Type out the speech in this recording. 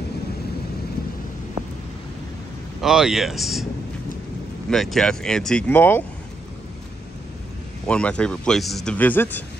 Oh yes, Metcalfe Antique Mall. One of my favorite places to visit.